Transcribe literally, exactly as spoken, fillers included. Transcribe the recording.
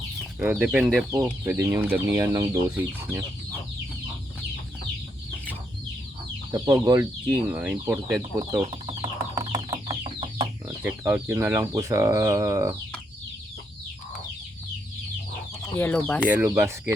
Pero depende po, pwede nyo damihan ng dosage niya. Ito po, Gold King, ah, imported po to. Ah, check out yun na lang po sa Yellow bus. Yellow Basket.